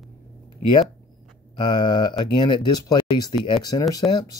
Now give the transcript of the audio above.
Yep. Again, it displays the x-intercepts.